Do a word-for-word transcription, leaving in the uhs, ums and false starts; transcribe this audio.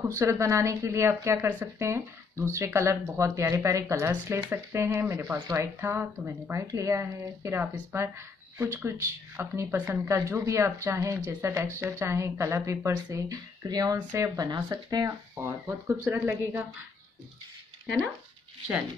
खूबसूरत बनाने के लिए आप क्या कर सकते हैं, दूसरे कलर, बहुत प्यारे प्यारे कलर्स ले सकते हैं। मेरे पास वाइट था तो मैंने वाइट लिया है। फिर आप इस पर कुछ कुछ अपनी पसंद का जो भी आप चाहें, जैसा टेक्सचर चाहें, कलर पेपर से, क्रेयॉन से बना सकते हैं और बहुत खूबसूरत लगेगा, है ना। चलिए।